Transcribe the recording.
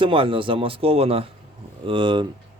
Максимально замаскована.